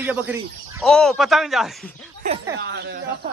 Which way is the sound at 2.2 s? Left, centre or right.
Centre.